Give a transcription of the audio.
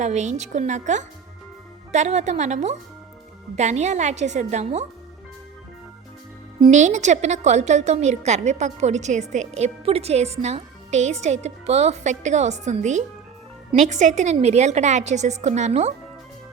వేయించుకున్నాక తర్వాత మనము ధనియాలు యాడ్ చేసేద్దాము. నేను చెప్పిన కొలతలతో మీరు కరివేపాకు పొడి చేస్తే ఎప్పుడు చేసినా టేస్ట్ అయితే పర్ఫెక్ట్గా వస్తుంది. నెక్స్ట్ అయితే నేను మిరియాలు కూడా యాడ్ చేసేసుకున్నాను.